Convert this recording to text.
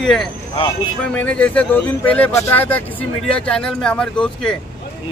है। उसमें मैंने जैसे 2 दिन पहले बताया था किसी मीडिया चैनल में हमारे दोस्त के।